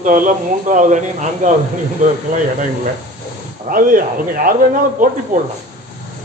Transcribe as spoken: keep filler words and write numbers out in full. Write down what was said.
பொறுத்தவரை மூன்றாவது அணி நான்காவது அணி என்பதற்கெல்லாம் இடம் இல்லை. அதாவது அவங்க யார் வேணாலும் போட்டி போடலாம்.